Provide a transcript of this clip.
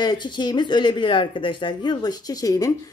Çiçeğimiz ölebilir arkadaşlar. Yılbaşı çiçeğinin